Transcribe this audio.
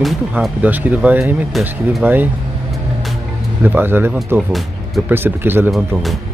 Muito rápido, acho que ele vai arremeter, acho que ele vai levar, já levantou o voo. Eu percebi que ele já levantou o voo.